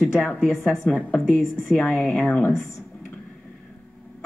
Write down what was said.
To doubt the assessment of these CIA analysts?